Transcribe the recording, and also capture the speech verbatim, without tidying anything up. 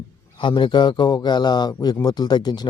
అమెరికాకు ఒకవేళ ఎగుమతులు తగ్గించిన.